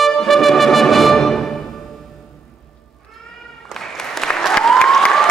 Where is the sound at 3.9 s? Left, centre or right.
Centre.